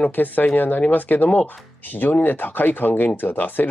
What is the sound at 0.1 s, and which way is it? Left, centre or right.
Speech, left.